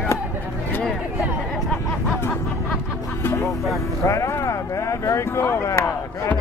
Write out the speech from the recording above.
Right on, man. Very cool, man.